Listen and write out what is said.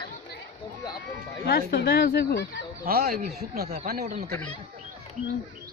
রাস্তা দেখা যাবো। হ্যাঁ, এগুলি শুকনো থাকে, পানি ওঠে না তো এগুলি।